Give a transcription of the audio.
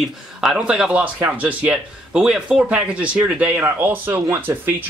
I don't think I've lost count just yet, but we have four packages here today, and I also want to feature